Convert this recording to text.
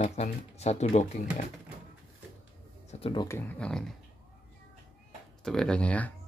Akan satu docking ya, satu docking yang ini. Itu bedanya ya.